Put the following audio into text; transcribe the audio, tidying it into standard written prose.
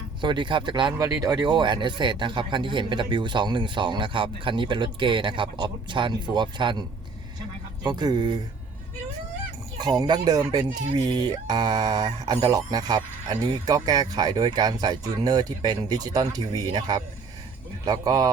สวัสดีครับ จากร้านวลิต Audio and Access นะครับ คันที่เห็นเป็น W212 นะครับ คันนี้เป็นรถเกย์นะครับ Option Full Option ก็คือ ของดั้งเดิมเป็นทีวี อนาล็อกนะครับ อันนี้ก็แก้ไขโดยการใส่ tuner ที่เป็นดิจิตอลทีวีนะครับ แล้วก็